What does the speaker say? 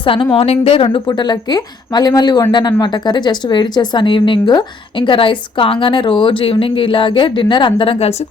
Morning day రెండు పూటలకి మళ్ళీ మళ్ళీ వండాను అనమాట కర్రీ, జస్ట్ వేడి చేస్తాను ఈవినింగ్. ఇంకా రైస్ కాగానే రోజు ఈవినింగ్ ఇలాగే డిన్నర్ అందరం కలిసి.